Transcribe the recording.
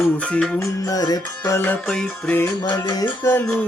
మూసి ఉన్న రెప్పలపై ప్రేమ లేఖలు.